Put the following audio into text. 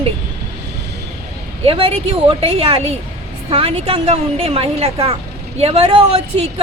ఎవరికి ఓటేయాలి? స్థానికంగా ఉండే మహిళక? ఎవరో వచ్చి.